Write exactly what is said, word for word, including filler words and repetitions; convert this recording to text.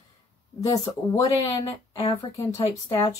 This wooden African type statue.